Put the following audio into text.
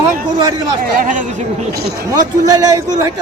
গরুহাটির master. মোর চুল্লাইলে এই গরুহাটি।